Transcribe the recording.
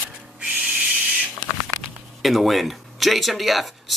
Shh. In the wind. JHMDF.